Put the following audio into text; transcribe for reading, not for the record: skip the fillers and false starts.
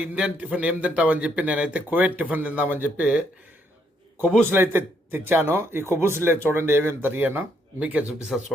Indian tiffin ఏం తింటామని చెప్పి నేనైతే కువైట్ టిఫిన్ తిందామని చెప్పి కొబూసులు అయితే తెచ్చాను. ఈ కొబూసులు చూడండి ఏమేమి తరిగానో మీకే చూపిస్తా.